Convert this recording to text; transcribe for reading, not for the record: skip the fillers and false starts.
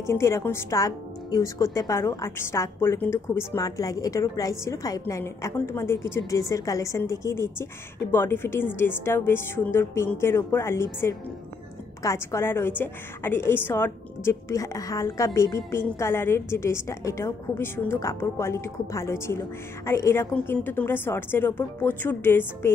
কিন্তু এরকম Starc use করতে পারো, আর স্টার্ক পরলে কিন্তু খুব স্মার্ট লাগে। এটারও প্রাইস ছিল 599। এখন তোমাদের কিছু ড্রেসের কালেকশান দেখিয়ে দিচ্ছি। এই বডি ফিটিংস ড্রেসটাও বেশ সুন্দর, পিঙ্কের ওপর আর লিপসের কাজ করা রয়েছে। আর এই শর্ট যে হালকা বেবি পিঙ্ক কালারের যে ড্রেসটা, এটাও খুবই সুন্দর, কাপড় কোয়ালিটি খুব ভালো ছিল। আর এরকম কিন্তু তোমরা শর্টসের ওপর প্রচুর ড্রেস পেয়ে।